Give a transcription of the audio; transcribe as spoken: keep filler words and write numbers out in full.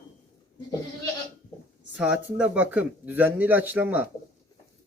Saatinde bakım, düzenli ilaçlama.